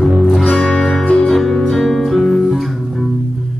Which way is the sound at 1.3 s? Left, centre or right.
Centre.